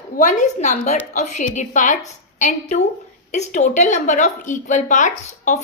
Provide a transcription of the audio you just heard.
One is number of shaded parts and two is total number of equal parts of